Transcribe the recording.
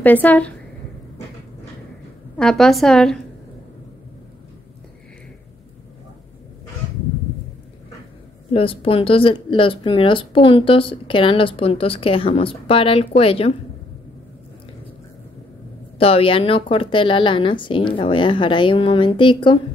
Empezar a pasar los puntos, los primeros puntos, que eran los puntos que dejamos para el cuello. Todavía no corté la lana, ¿sí? La voy a dejar ahí un momentico.